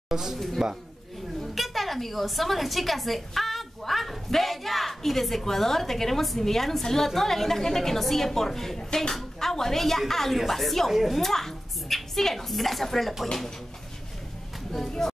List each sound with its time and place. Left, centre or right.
0.1 s a woman's voice: centre
1.4 s a woman's voice: centre
10.9 s a woman's voice: centre
11.1 s a woman's voice: centre
15.0 s speech: centre